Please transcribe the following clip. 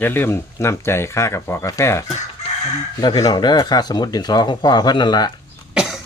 อย่าลืมน้ำใจค่ากับพอกาแฟ เด้อพี่น้องเด้อค่าสมุดดินสอของพ่อเพิ่นนั่นละ